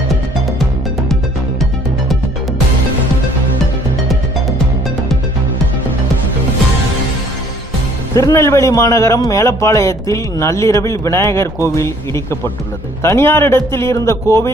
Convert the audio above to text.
திருநெல்வேலி மாநகரம் மேலப்பாளையத்தில் நள்ளிரவில் விநாயகர் கோவில் இடிக்கப்பட்டுள்ளது. தனியார் இடத்தில் இருந்த கோவில்